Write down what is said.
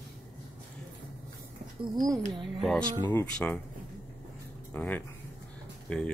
Ooh, Raw smooth, son. All right. Then you